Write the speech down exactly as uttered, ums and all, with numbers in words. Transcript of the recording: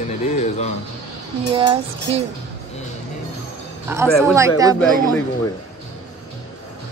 Than it is, huh? Yeah, it's cute. Mm-hmm. I also like that bag, which bag you blue one. leaving with?